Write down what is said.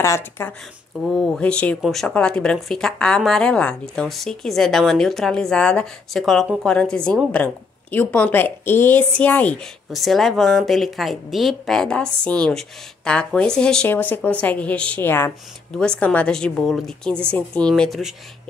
prática, o recheio com chocolate branco fica amarelado. Então, se quiser dar uma neutralizada, você coloca um corantezinho branco. E o ponto é esse aí. Você levanta, ele cai de pedacinhos, tá? Com esse recheio, você consegue rechear duas camadas de bolo de 15 centímetros.